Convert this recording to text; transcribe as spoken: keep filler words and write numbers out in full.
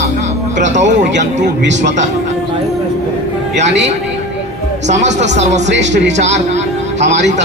क्रतौ यंतु विश्वतः, यानी समस्त सर्वश्रेष्ठ विचार हमारी।